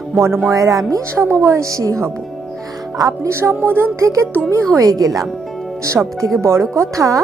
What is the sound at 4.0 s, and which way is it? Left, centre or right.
Speech, right.